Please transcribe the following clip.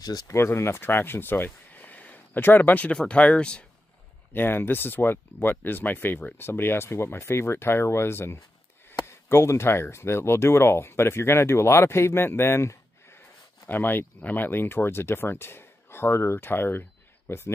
Just wasn't enough traction. So I tried a bunch of different tires, and this is what is my favorite. Somebody asked me what my favorite tire was, and Goldentyre. They'll do it all. But if you're going to do a lot of pavement, then I might lean towards a different, harder tire with